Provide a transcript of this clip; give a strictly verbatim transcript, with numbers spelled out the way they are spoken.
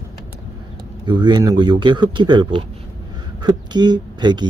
요 위에 있는 거 요게 흡기 밸브, 흡기, 배기.